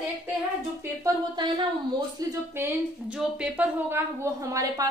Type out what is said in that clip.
देखते हैं जो पेपर होता है ना, वो मोस्टली जो पेपर होगा वो हमारे पास।